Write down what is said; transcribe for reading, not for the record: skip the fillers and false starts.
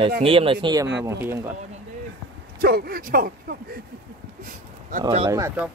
ស្ងៀមនៅស្ងៀមនៅបងហៀងគាត់ ជប់ជប់អត់ចំជាប់។